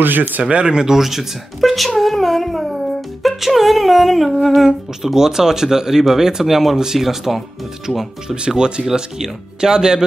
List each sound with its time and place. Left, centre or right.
0.0 s speech: right
0.4 s speech: right
0.9 s humming: centre
4.6 s speech: centre